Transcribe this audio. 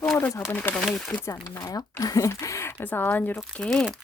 뽕으로 접으니까 너무 예쁘지 않나요? 우선 이렇게.